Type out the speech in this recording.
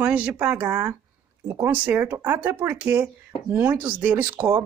De pagar o conserto, até porque muitos deles cobram.